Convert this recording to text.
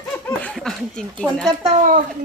เอาจริงๆนะ ฝนจะตก